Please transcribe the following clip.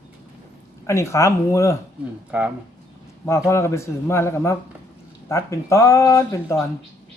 อันนี้ขาหมูเลย ขามัน บ่าวทอดแล้วก็ไปซื้อมาแล้วก็มาตัดเป็นตอนเป็นตอน